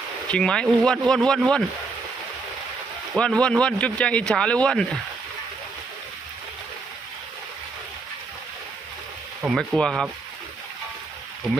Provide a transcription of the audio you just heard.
ชิงไม้อ้วนอ้วนอ้วนอ้วน อ้วนอ้วนอ้วนจุ๊บแจงอิจฉาเลยอ้วน ผมไม่กลัวครับ ผม